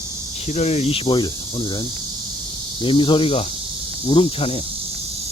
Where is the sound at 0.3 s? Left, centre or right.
Left.